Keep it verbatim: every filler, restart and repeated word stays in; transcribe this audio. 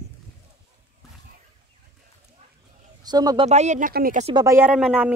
So magbabayad na kami kasi babayaran man namin.